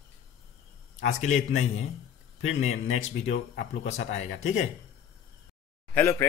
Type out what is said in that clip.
आज के लिए इतना ही है, फिर नेक्स्ट वीडियो आप लोग का साथ आएगा, ठीक है। Hello friend.